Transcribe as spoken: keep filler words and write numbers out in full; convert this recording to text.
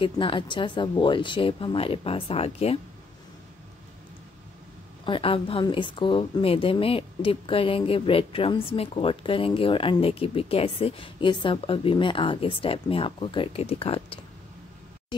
कितना अच्छा सा बॉल शेप हमारे पास आ गया। और अब हम इसको मैदे में डिप करेंगे, ब्रेड क्रम्स में कोट करेंगे और अंडे की भी कैसे, ये सब अभी मैं आगे स्टेप में आपको करके दिखाती हूँ।